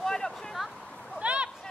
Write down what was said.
Wide option. Stop!